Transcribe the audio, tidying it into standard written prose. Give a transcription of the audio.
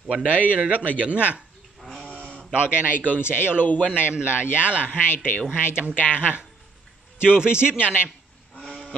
Hoành đế rất là vững ha. Rồi cây này Cường sẽ giao lưu với anh em là giá là 2.200.000 ha. Chưa phí ship nha anh em.